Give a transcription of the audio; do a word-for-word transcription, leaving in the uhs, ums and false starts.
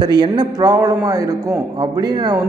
சரி, என்ன ப்ராப்ளமாக இருக்கும் அப்படின்னு நான் வந்து.